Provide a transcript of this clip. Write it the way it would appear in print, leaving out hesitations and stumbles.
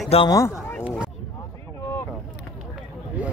Дама?